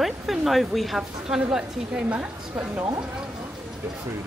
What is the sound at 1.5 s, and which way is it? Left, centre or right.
A woman's voice, centre.